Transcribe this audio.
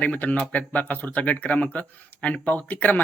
आहे मित्रांनो आपल्या बकासूरचा गट क्रमांक आणि पावती क्रमांक.